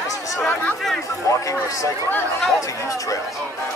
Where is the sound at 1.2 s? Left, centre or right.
Left.